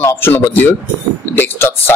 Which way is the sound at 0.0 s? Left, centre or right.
Left.